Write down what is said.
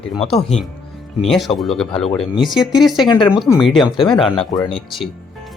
মতো হিং। নিয়ে সবগুলোকে ভালো করে মিশিয়ে 30 সেকেন্ডের মতো মিডিয়াম ফ্লেমে রান্না করে নিচ্ছি।